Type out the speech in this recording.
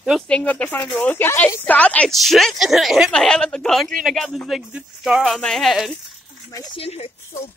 Those things at the front of the roller skates. I stopped, I tripped, and then I hit my head on the concrete, and I got this scar on my head. My shin hurts so